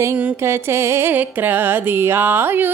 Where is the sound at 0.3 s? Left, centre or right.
Right.